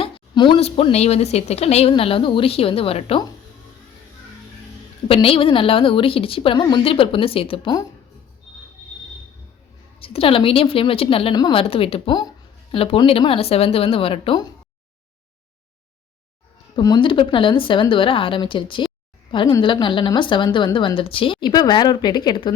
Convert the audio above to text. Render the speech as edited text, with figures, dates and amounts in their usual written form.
3 spoon நெய் வந்து சேர்த்துக்கலாம். நெய் வந்து நல்லா வந்து உருகி வந்து வரட்டும். இப்போ நெய் வந்து நல்லா வந்து உருகிடுச்சு. இப்போ நம்ம முந்திரி பருப்பு வந்து சேர்த்துப்போம். சேர்த்து நல்லா மீடியம் ஃப்ளேமில் வச்சுட்டு நல்லா நம்ம வறுத்து விட்டுப்போம். நல்லா பொன்னிறமாக நல்லா செவந்து வந்து வரட்டும். இப்போ முந்திரி பருப்பு நல்லா வந்து செவந்து வர ஆரம்பிச்சிருச்சு. பாருங்கள், இந்தளவுக்கு நல்லா நம்ம செவந்து வந்து வந்துருச்சு. இப்போ வேற ஒரு பிளேட்டுக்கு எடுத்து வந்து